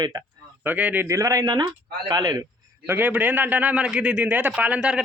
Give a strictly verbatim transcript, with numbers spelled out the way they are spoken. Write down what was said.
Okay, ఇది delivery అయిందన్న? కాలేదు. ఓకే, ఇప్పుడు ఏంటంటే మనకి ఇది దీని అయితే పాలెంత?